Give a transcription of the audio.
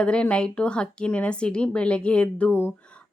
ಆದರೆ ನೈಟು ಅಕ್ಕಿ ನೆನೆಸಿಡಿ, ಬೆಳಗ್ಗೆ ಎದ್ದು.